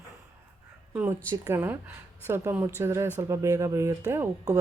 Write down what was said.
ಮುಚ್ಚಿಕ್ಕಣ. ಸ್ವಲ್ಪ ಮುಚ್ಚಿದ್ರೆ ಸ್ವಲ್ಪ ಬೇಗ ಬೇಯುತ್ತೆ, ಉಕ್ಕು.